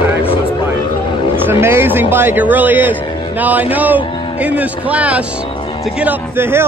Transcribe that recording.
Fabulous bike. It's an amazing bike, it really is. Now I know in this class, to get up the hill,